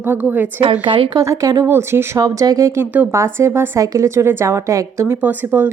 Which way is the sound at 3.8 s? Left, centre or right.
Right.